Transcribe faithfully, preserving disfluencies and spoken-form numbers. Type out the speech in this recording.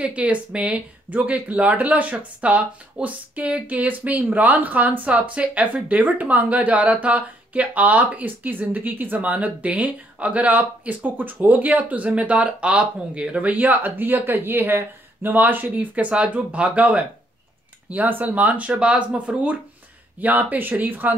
के केस में, जो कि एक लाडला शख्स था, उसके केस में इमरान खान साहब से एफिडेविट मांगा जा रहा था कि आप इसकी ज़िंदगी की ज़मानत दें, अगर आप इसको कुछ हो गया तो ज़िम्मेदार आप होंगे। रवैया अदलिया का ये है नवाज शरीफ के साथ जो भागा हुआ है। यहाँ सलमान शहबाज मफरूर, यहाँ पे शरीफ खान।